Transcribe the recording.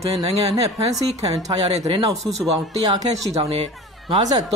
တွင်နိုင်ငံအနှံ့ဖမ်းဆီးခံထားရတဲ့သတင်းထောက်စုစုပေါင်း100ခန့်ရှိကြောင်းနဲ့53